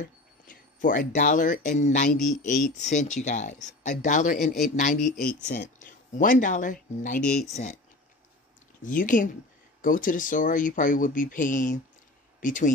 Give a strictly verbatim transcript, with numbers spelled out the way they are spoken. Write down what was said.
For a dollar and ninety-eight cents, you guys. A dollar and ninety-eight cents. One dollar ninety-eight cents. You can go to the store. You probably would be paying between